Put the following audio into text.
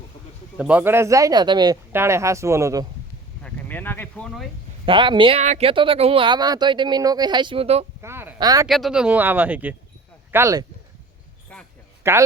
તો બગડે જ જાય ને, તમે ટાણે હાસવાનો તો. મેના કઈ ફોન હોય? હા, મેં આ કહેતો હતો કે હું આવા તોય તમે નો કઈ હાસવું તો. આ કહેતો તો હું આવા હે કે કાલે. કાલે.